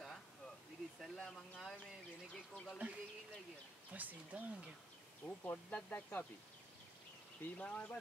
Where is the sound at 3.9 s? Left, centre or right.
Right.